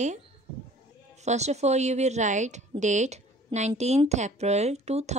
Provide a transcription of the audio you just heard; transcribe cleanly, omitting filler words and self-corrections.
First of all, you will write date 19th April 2000.